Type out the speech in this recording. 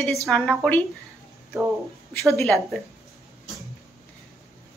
যদি স্নান না করি তো সর্দি লাগবে।